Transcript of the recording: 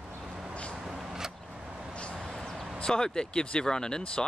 So I hope that gives everyone an insight.